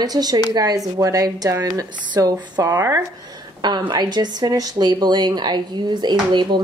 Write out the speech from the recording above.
Wanted to show you guys what I've done so far. I just finished labeling. I use a label